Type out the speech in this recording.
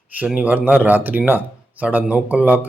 શનિવારના રાત્રિના 9:30 કલાકે.